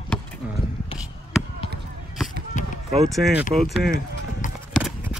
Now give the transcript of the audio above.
All right. 4-10, 4-10.